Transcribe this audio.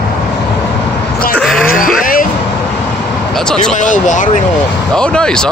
5-minute drive. Near That's not so bad. my old watering hole. Oh, nice.